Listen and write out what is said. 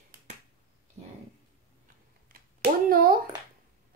Yan. Uno.